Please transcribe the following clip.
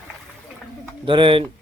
ধরেন।